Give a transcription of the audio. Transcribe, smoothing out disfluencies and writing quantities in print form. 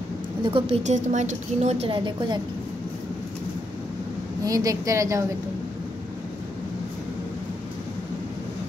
देखो पीछे से तुम्हारी चुटकी नोच रहा है, देखो जाके, यहीं देखते रह जाओगे तुम।